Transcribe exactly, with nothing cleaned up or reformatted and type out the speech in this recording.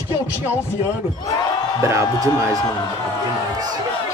Que eu tinha onze anos. Brabo demais, mano, brabo demais.